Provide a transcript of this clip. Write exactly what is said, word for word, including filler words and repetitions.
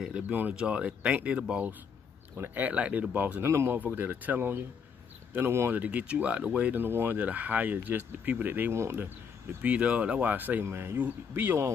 That be on the job, that think they the boss, wanna act like they the boss, and then the motherfuckers that'll tell on you, then the ones that'll get you out the way, then the ones that'll hire just the people that they want to, to beat up. That's why I say, man, you be your own.